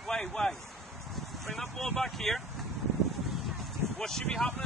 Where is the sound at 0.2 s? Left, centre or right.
Centre.